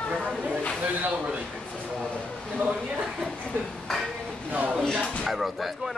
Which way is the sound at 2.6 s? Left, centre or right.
Right.